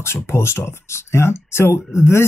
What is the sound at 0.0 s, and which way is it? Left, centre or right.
Speech, left.